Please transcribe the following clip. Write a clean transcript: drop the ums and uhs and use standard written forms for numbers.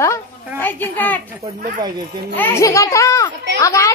पडलं पाहिजे त्यांनी. झिंगाटा अगं.